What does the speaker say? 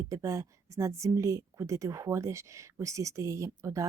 Тебе з над землі, куди ти входиш, посісти її. Удар.